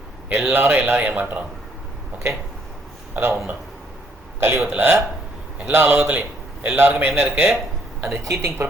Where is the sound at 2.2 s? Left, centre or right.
Right.